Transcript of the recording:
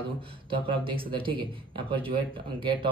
दूँ तो यहाँ पर आप देख सकते हैं, ठीक है। यहाँ पर जो है गेट।